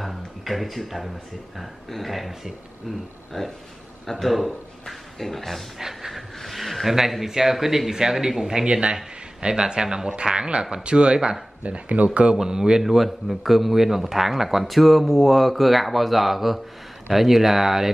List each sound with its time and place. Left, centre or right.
0.0 s music: centre
1.6 s a man's voice: centre
5.8 s a sound: centre
6.4 s speech: centre
8.6 s speech: right
11.6 s speech: right
12.4 s speech: centre
12.8 s a man's voice: centre